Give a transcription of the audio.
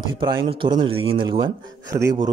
അഭിപ്രായങ്ങൾ തുറന്നെഴുതുകയും നൽകുവാൻ ഹൃദയപൂർവ്വം.